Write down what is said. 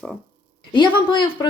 I ja Wam powiem wprost,